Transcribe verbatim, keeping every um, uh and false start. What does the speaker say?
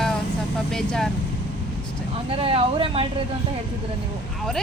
ಒಂದು ಸ್ವಲ್ಪ ಬೇಜಾರು ಅಷ್ಟೇ. ಹಂಗಾರೆ ಅವರೇ ಮಾಡಿರೋದು ಅಂತ ಹೇಳ್ತಿದ್ದೀರಾ ನೀವು? ಅವರೇ.